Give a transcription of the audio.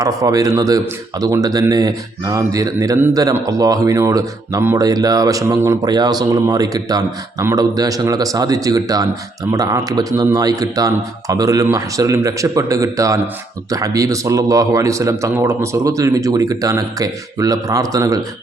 അറഫ വരുന്നത്. അതുകൊണ്ട് തന്നെ നാം നിരന്തരം അള്ളാഹുവിനോട് നമ്മുടെ എല്ലാ വിഷമങ്ങളും പ്രയാസങ്ങളും മാറിക്കിട്ടാൻ, നമ്മുടെ ഉദ്ദേശങ്ങളൊക്കെ സാധിച്ചു കിട്ടാൻ, നമ്മുടെ ആഖിബത്ത് നന്നായി കിട്ടാൻ, ഖബറിലും മഹ്ശറിലും രക്ഷപ്പെട്ട് കിട്ടാൻ, മുത്ത് ഹബീബ് സല്ലല്ലാഹു അലൈഹി വസല്ലം തങ്ങളോടൊപ്പം സ്വർഗ്ഗത്തിൽ ഒരുമിച്ച് കൂടി കിട്ടാനൊക്കെ ഉള്ള പ്രാർത്ഥനകൾ.